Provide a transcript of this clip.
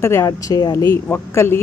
Add చేయాలి. 1.